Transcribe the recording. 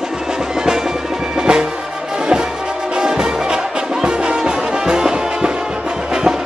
(no speech)